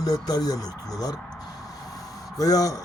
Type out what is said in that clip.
Ledler yerleştiriyorlar. Veya